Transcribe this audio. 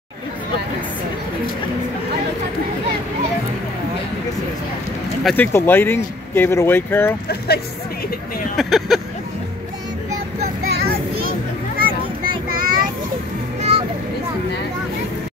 I think the lighting gave it away, Carol. I see it now. Isn't that?